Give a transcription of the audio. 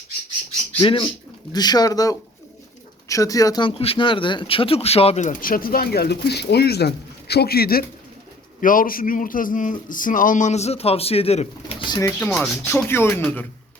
Benim dışarıda çatıya atan kuş nerede? Çatı kuşu abiler. Çatıdan geldi kuş. O yüzden çok iyidir. Yavrusunun yumurtasını almanızı tavsiye ederim. Sinekli mavi. Çok iyi oyunludur.